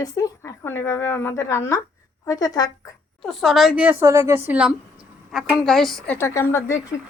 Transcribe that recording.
এখন এভাবে আমাদের রান্না হইতে থাক। তো চড়াই দিয়ে চলে গেছিলাম। এখন গাইস এটাকে আমরা দেখি।